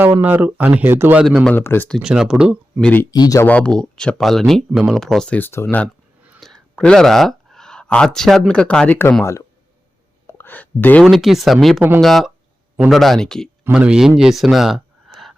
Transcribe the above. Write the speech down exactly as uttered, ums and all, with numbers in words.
ఉన్నారు అని హేతువాది మిమ్మల్ని ప్రశ్నించినప్పుడు మీరు ఈ జవాబు చెప్పాలని మిమ్మల్ని ప్రోత్సహిస్తున్నాను. ప్రియులారా, ఆధ్యాత్మిక కార్యక్రమాలు, దేవునికి సమీపంగా ఉండడానికి మనం ఏం చేసినా.